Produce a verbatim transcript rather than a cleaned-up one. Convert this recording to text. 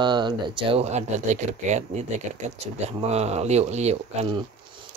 Tidak jauh ada tiger cat. Ini tiger cat sudah meliuk-liukkan.